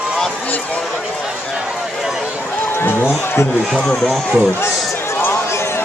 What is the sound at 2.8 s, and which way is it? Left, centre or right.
Speech, left.